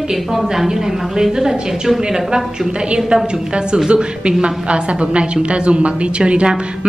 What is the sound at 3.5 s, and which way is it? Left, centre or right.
A woman's voice, right.